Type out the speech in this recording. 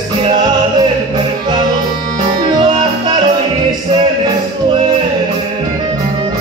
Esquina del mercado lo ataron y se les fue.